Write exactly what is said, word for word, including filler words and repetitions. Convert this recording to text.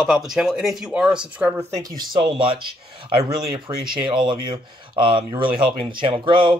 Help out the channel. And if you are a subscriber, thank you so much. I really appreciate all of you. Um, you're really helping the channel grow.